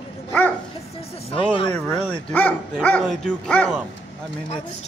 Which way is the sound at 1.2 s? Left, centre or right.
Left.